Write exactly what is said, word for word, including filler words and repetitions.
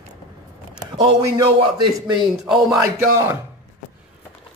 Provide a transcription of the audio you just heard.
Oh, we know what this means. Oh my God.